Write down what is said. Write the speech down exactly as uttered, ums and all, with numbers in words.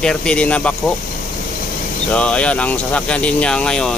thirty din na backhoe. So ayan, ang sasakyan din niya ngayon.